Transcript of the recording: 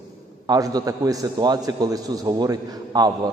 Аж до такої ситуації, коли Ісус говорить: «Авва,